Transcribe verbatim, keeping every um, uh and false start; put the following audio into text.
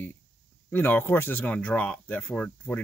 You know, of course it's gonna drop that forty.